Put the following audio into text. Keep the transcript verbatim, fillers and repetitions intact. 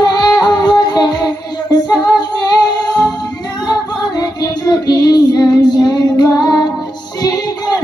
気づいないは。